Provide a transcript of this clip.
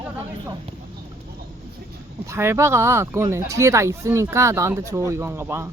발바가 그거네. 뒤에 다 있으니까 나한테 줘 이건가 봐.